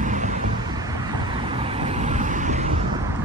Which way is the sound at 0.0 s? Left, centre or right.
Right.